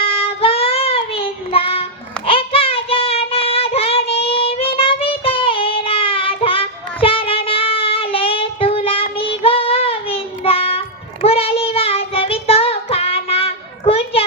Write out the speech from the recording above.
गोविंदा. एका जनार्दनी विनविते राधा, शरणाले तुला मी गोविंदा. मुरली वाजवितो कान्हा कुंज.